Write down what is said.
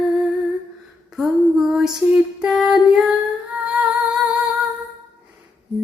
보고 싶다면.